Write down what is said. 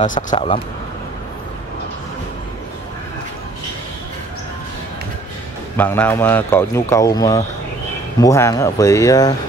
Sắc sảo lắm. Bạn nào mà có nhu cầu mà mua hàng với.